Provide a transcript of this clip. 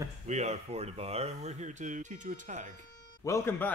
We are Four in a Bar, and we're here to teach you a tag. Welcome back.